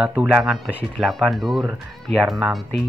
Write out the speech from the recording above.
tulangan besi 8 lur, biar nanti